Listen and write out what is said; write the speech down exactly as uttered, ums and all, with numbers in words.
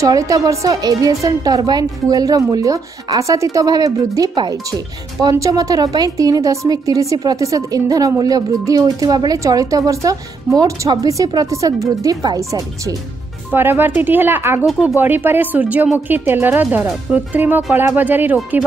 ଚଳିତ ବର୍ଷ aviation turbine ଫୁଏଲର ମୂଲ୍ୟ ଆଶାତୀତ ଭାବେ ବୃଦ୍ଧି ପାଇଛି। ପଞ୍ଚମ ଥର ପାଇଁ ତିନି ଦଶମିକ ତିରିଶ ପ୍ରତିଶତ ଇନ୍ଧନ ମୂଲ୍ୟ ବୃଦ୍ଧି ହୋଇଥିବା ବେଳେ ଚଳିତ ବର୍ଷ ମୋଟ ଛବିଶ ପ୍ରତିଶତ ବୃଦ୍ଧି ପାଇସାରିଛି। ପରବର୍ତ୍ତୀଟି ହେଲା, ଆଗକୁ ବଢ଼ିପାରେ ସୂର୍ଯ୍ୟମୁଖୀ ତେଲର ଦର, କୃତ୍ରିମ କଳାବଜାରୀ ରୋକିବା।